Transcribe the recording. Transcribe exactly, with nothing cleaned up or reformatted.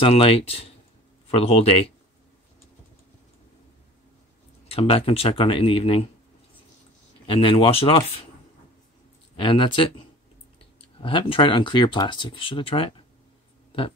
Sunlight for the whole day. Come back and check on it in the evening. And then wash it off. And that's it. I haven't tried it on clear plastic. Should I try it? That